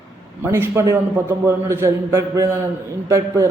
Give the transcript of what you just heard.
மனிஷ் பாண்டே வந்து 19 ரன் அடிச்சார். Impact player.